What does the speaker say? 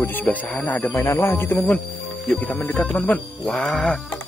Di sebelah sana ada mainan lagi teman-teman. Yuk kita mendekat teman-teman. Wah.